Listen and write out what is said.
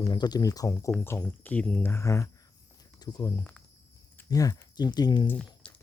ตรงนั้นก็จะมีของกงของกินนะฮะ ทุกคน เนี่ยจริงๆ